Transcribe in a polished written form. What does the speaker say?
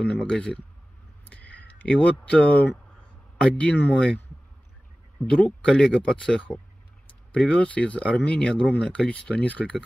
Магазин. И вот один мой друг, коллега по цеху, привез из Армении огромное количество, несколько